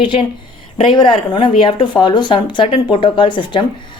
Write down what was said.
டிரைவராக இருக்கணும்னா we have to follow some certain protocol system.